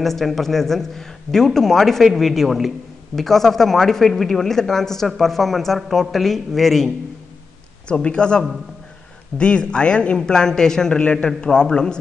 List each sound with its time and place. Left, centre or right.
0.0 s speech: centre
7.9 s a man's voice: centre